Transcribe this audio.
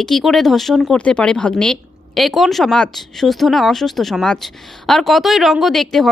কি করে ধর্ষণ করতে পারে ভাগ্নে? এ কোন সমাজ, সুস্থ না অসুস্থ সমাজ? আর কতই রঙ্গ দেখতে হবে?